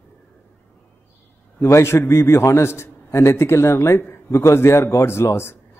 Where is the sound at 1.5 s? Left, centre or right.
Left.